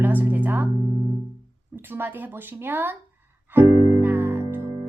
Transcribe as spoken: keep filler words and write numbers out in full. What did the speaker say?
올라가시면 되죠. 두 마디 해보시면 하나, 둘.